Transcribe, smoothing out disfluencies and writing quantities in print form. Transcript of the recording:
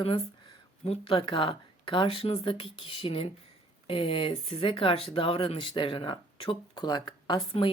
Mutlaka karşınızdaki kişinin size karşı davranışlarına çok kulak asmayın.